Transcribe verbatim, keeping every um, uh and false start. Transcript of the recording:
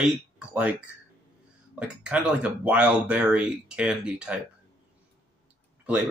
Like, like kind of like a wild berry candy type flavor.